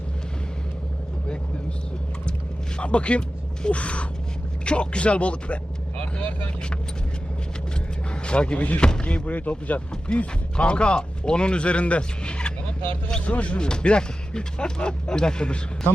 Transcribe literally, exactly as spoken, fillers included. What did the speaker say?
Bekle üstü. Bakayım. Of. Çok güzel balık be. Kartı var kanki. Kanki bütün Türkiye'yi buraya toplayacağız. Bir üst. Kanka onun üzerinde. Tamam, kartı var. Tutsana şunu. Bir dakika. Bir dakika dur. Tamam.